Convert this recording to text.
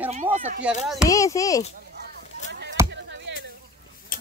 Hermosa, tía Gladys. Sí, sí.